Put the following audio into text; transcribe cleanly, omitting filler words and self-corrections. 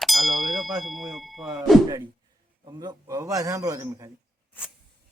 હાલો, હવે તો પાછું હું ઉડાડી. આમ જો, અવાજ સાંભળો તમે ખાલી.